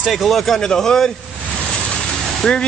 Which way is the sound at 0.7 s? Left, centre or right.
Centre.